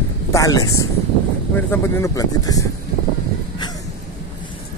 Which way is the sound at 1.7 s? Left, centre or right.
Centre.